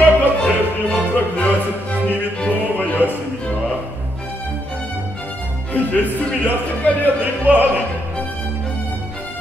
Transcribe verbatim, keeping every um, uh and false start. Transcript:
От прежнего проклятия снимет новая семья. Есть у меня сокровенные планы.